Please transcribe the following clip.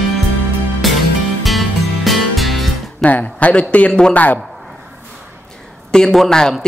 ណាហើយដូចទៀន4ដើមទៀន4ដើម។